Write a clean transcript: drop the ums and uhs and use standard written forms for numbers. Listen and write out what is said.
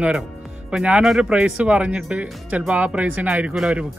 അപ്പോൾ ഞാനൊരു പ്രൈസ് പറഞ്ഞിട്ട് ചിലപ്പോൾ ആ പ്രൈസിനായിരിക്കുമല്ലോ അവർ വിൽക്കുക.